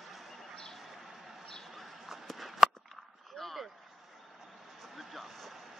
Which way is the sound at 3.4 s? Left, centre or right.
Centre.